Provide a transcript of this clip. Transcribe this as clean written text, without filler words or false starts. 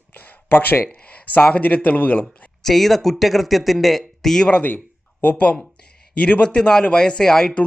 പക്ഷേ സാഹചര്യ തെളിവുകളും ചെയ്ത കുറ്റകൃത്യത്തിൻ്റെ തീവ്രതയും ഒപ്പം 24 വയസ്സേ ആയിട്ടുള്ളൂ.